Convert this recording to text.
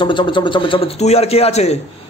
তুই আর কে আছে?